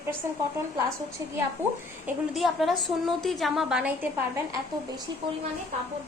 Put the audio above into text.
Percent cotton plus হচ্ছে গিয়ে আপু এগুলো দিয়ে আপনারা সুন্নতি জামা বানাইতে পারবেন, এত বেশি পরিমাণে কাপড়।